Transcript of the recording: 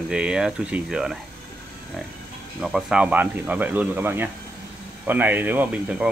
Ghế chu trình rửa này. Đấy, nó có sao bán thì nói vậy luôn các bác nhé. Con này nếu mà bình thường các bác.